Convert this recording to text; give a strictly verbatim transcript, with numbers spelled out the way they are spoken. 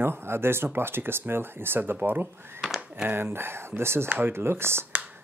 No, uh, there's no plastic smell inside the bottle, and this is how it looks.